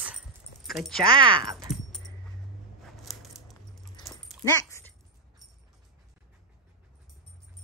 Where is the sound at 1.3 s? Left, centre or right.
Centre.